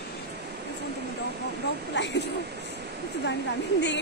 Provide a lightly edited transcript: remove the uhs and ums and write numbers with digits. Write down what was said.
यो फोन त म डर पो लागेको छ, कस्तो दामी दामी देखेँ।